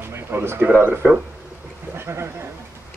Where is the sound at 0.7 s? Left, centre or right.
Right.